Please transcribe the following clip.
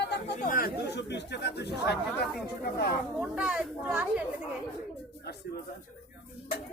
220 টাকা, 260 টাকা, 300 টাকা। কোনটা একটু আসেন এদিকে। আসছি বাজার।